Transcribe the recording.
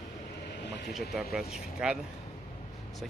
Uma aqui já tá plastificada. Isso